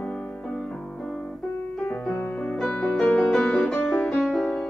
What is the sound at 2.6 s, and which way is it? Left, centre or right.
Music, centre.